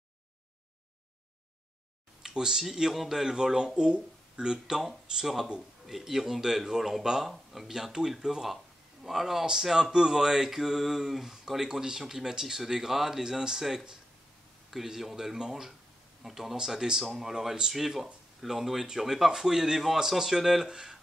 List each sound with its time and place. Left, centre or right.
2.2 s speech: centre